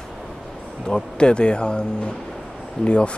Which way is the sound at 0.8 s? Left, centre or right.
Centre.